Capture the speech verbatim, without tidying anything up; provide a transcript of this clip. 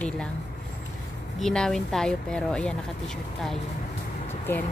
Lang. Ginawin tayo pero ayan, naka-t-shirt tayo. So, caring.